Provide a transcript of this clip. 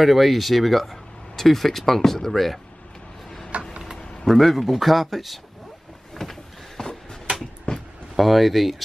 Straight away you see we've got two fixed bunks at the rear. Removable carpets by the